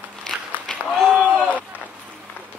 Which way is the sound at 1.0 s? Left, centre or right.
Centre.